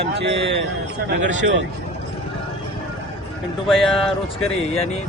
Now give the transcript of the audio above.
आमचे नगरसेवक पिंटूभैया रोचकरी यांनी.